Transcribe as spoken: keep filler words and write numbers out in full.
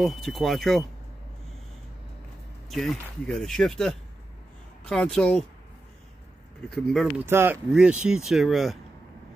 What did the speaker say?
It's a Quattro. Okay, you got a shifter, console, a convertible top. Rear seats are uh,